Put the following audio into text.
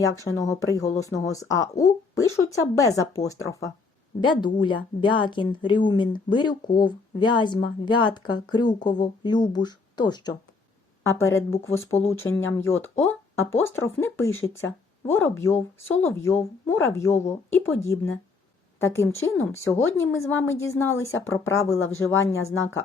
Пом'якшеного приголосного з АУ пишуться без апострофа. Бядуля, Бякін, Рюмін, Бирюков, Вязьма, Вятка, Крюково, Любуш тощо. А перед буквосполученням ЙО апостроф не пишеться: Воробйов, Соловйов, Муравйово і подібне. Таким чином, сьогодні ми з вами дізналися про правила вживання знака.